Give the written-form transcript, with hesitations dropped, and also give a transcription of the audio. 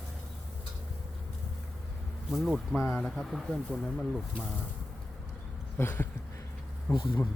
มันหลุดมานะครับ เพื่อนๆตัวนั้นมันหลุดมา นู่น